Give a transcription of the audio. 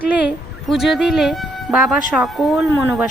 পুজো দিলে বাবা সকল মনোবাসনা।